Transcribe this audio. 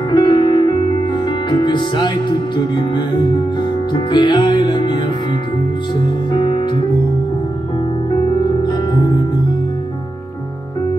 Tu che sai tutto di me, tu che hai la mia fiducia, tu no, amore no.